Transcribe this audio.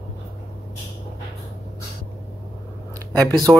Episode.